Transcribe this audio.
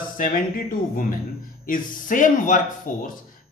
72 women is same workforce.